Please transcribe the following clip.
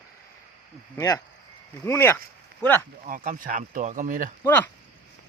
เนี่ย หูเนี่ย ปู้นน่ะ ออกกำสามตั๋วก็มีเด้อ ปู้นน่ะ